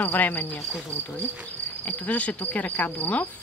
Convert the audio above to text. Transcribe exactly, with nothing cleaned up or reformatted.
Съвременния Козлодуй. Ето, виждаш ли, тук е река Дунав.